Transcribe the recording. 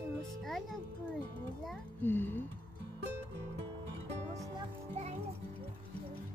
Du musst alle grün, oder? Mhm. Du musst noch deine.